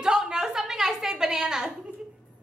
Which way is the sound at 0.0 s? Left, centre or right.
Centre.